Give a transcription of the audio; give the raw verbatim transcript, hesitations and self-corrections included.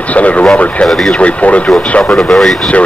Senator Robert Kennedy is reported to have suffered a very serious